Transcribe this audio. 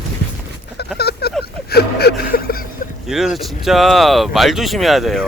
이래서 진짜 말 조심해야 돼요.